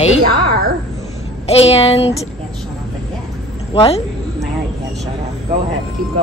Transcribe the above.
We are. And what? My iPad shut off. Go ahead. Keep going.